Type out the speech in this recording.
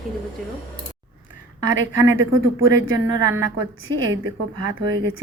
দেবো চলো। আর এখানে দেখো দুপুরের জন্য রান্না করছি, এই দেখো ভাত হয়ে গেছে।